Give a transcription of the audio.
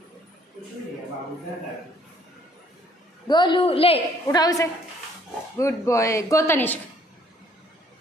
गोलू ले उठाओ इसे। Good boy, go Tanishq.